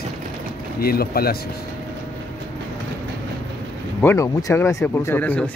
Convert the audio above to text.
Y en los palacios. Bueno, muchas gracias por su apreciación.